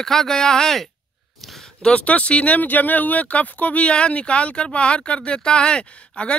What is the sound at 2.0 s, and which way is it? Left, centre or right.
Speech, left.